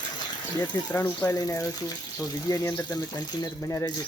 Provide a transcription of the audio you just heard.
2થી 3 ઉપાય લઈને આવ્યો છું. તો વિડીયોની અંદર તમે કન્ટિન્યુ બન્યા રહેજો.